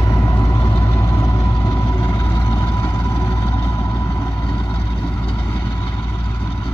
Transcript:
(no speech)